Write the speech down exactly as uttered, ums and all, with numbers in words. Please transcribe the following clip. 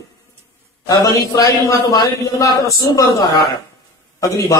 ऐ बनी इसराइल, मैं तुम्हारे लिए अल्लाह का रसूल बनकर आया है। अगली बात।